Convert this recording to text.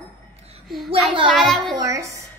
Willow, of course.